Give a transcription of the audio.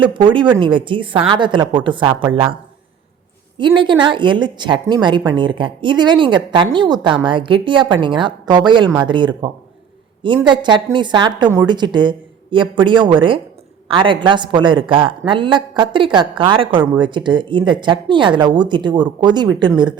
பொடி பண்ணி வச்சு சாதத்தில் போட்டு சாப்பிட்லாம். இன்றைக்கி நான் எள்ளு சட்னி மாதிரி பண்ணியிருக்கேன். இதுவே நீங்கள் தண்ணி ஊற்றாமல் கெட்டியாக பண்ணிங்கன்னா துவையல் மாதிரி இருக்கும். இந்த சட்னி சாப்பிட்டு முடிச்சுட்டு எப்படியும் ஒரு அரை கிளாஸ் போல் இருக்கா, நல்லா கத்திரிக்காய் காரக்குழம்பு வச்சுட்டு இந்த சட்னி அதில் ஊற்றிட்டு ஒரு கொதி விட்டு நிறுத்து.